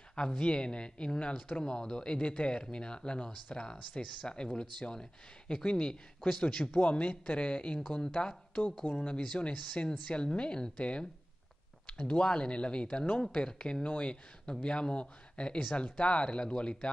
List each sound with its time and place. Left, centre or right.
0.1 s speech: left
13.8 s speech: left